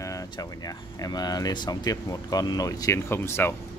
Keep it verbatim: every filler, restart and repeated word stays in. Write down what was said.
Chào cả nhà, em lên sóng tiếp một con nồi chiên không dầu.